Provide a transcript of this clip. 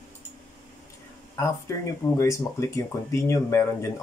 After nyo po guys maklik yung continue, meron dyan.